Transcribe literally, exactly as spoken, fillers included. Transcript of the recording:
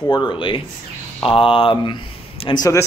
Quarterly. Um, and so this